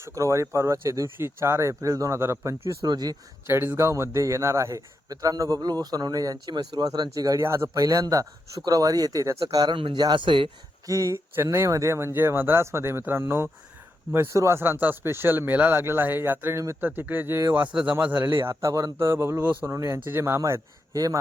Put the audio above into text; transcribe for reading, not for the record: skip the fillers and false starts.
शुक्रवारी परवाच्या दिवशी 4 एप्रिल 2025 रोजी चाळीसगावमध्ये येणार आहे. मित्रांनो, बबलू सोनवणे यांची म्हैसूर वासरांची गाडी आज पहिल्यांदा शुक्रवारी येते. त्याचं कारण म्हणजे असं आहे की चेन्नईमध्ये म्हणजे मद्रासमध्ये मित्रांनो, म्हैसूर वासरांचा स्पेशल मेला लागलेला आहे. यात्रेनिमित्त तिकडे जे वासरं जमा झालेले, आतापर्यंत बबलू सोनवणे यांचे जे मामा आहेत हे.